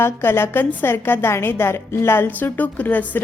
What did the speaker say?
कलाकंदसारखा दाणेदार लालचुटूक.